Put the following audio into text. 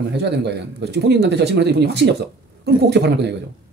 해줘야 되는 거에 대한 거죠. 지금 본인한테 제가 질문했더니 본인이 확신이 없어. 그럼 그거 어떻게 발음할 거냐 이거죠.